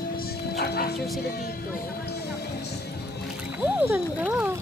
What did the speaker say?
Picture-picture sila dito. Oh, ang ganda.